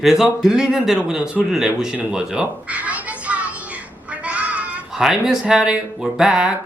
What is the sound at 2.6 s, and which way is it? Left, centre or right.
Music, right.